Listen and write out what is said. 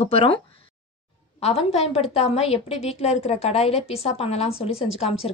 போகிறோம். அவன் பயன்படுத்தாமல் எப்படி வீட்டில் இருக்கிற கடாயில் பீஸா பண்ணலாம் சொல்லி செஞ்சு காமிச்சிருக்கேன்.